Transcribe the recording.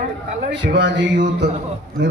Shivaji youth.